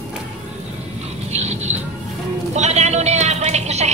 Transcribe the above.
Baka nanu ne nga panik ku sa.